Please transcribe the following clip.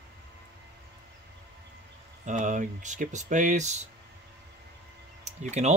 You skip a space. You can